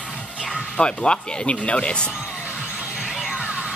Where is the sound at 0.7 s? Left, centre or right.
Left.